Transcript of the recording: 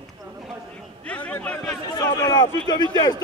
Ensemble là, plus de vitesse.